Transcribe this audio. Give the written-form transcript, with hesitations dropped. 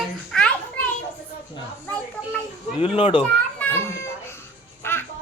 Hi friends, welcome my ಇಲ್ಲಿ ನೋಡು.